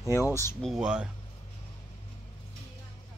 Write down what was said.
เฮลส์บลูบอย